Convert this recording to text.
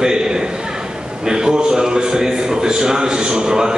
Nel corso della loro esperienza professionale si sono trovati